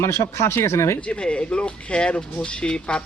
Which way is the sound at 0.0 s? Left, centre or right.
Left.